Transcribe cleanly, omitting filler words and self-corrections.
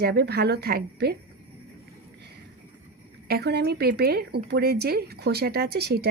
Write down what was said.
যাবে, ভালো থাকবে। এখন আমি পেঁপের উপরে যে খোসাটা আছে সেটা